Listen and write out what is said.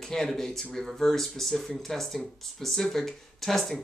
Candidates. We have a very specific testing.